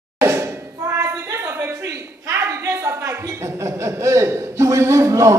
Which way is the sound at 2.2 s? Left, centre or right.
Right.